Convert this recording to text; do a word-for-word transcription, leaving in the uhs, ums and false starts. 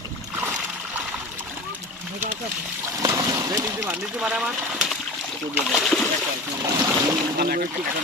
নিচে মার, নিচে মার আমার।